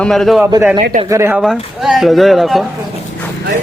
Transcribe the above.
અમારે જો આ બધા નાટક કરે આવા, એટલે જોઈ રાખો.